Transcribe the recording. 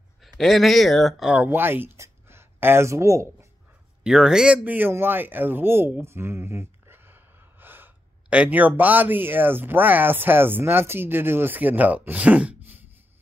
and hair are white as wool. Your head being white as wool and your body as brass has nothing to do with skin tone.